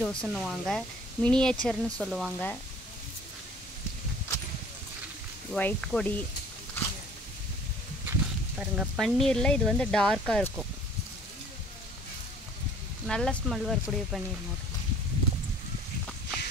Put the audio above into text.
ரோஸ்ன்னுவாங்க, மினியேச்சர்னு சொல்லுவாங்க. ஒயிட் கொடி பாருங்க. பன்னீரில் இது வந்து டார்க்காக இருக்கும், நல்ல ஸ்மெல் வரக்கூடிய பன்னீருங்க.